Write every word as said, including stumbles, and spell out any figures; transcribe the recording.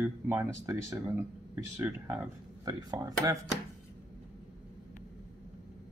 Minus thirty-seven, we should have thirty-five left.